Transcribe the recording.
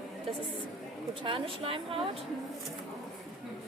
Das ist kutane Schleimhaut.